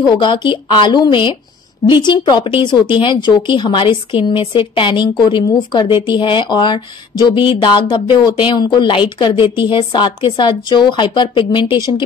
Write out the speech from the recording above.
होगा कि आलू में ब्लीचिंग प्रॉपर्टीज होती हैं जो कि हमारी स्किन में से टैनिंग को रिमूव कर देती है और जो भी दाग धब्बे होते हैं उनको लाइट कर देती है। साथ के साथ जो हाइपर पिगमेंटेशन की